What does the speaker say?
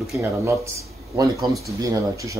Looking at are not, when it comes to being an electrician.